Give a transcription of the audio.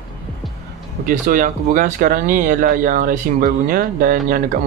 Okay, so yang aku pegang sekarang ni ialah yang Racing Boy punya, dan yang dekat